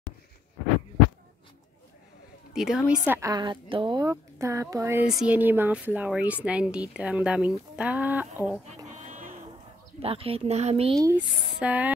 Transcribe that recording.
Dito kami sa Atok. Tapos, yan yung mga flowers na andito. Ang daming tao. Bakit na kami sa